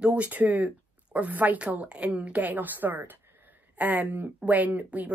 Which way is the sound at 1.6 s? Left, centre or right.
Right.